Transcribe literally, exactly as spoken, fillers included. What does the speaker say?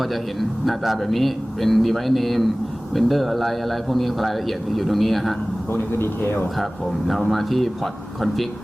ก็จะเห็นหน้าตาแบบนี้เป็น device name vendor อะไรอะไรพวกนี้รายละเอียดที่อยู่ตรงนี้นะฮะ พวกนี้คือ detail ครับผมเรามาที่ port config.